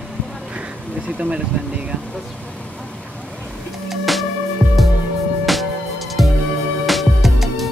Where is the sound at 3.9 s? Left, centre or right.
Centre.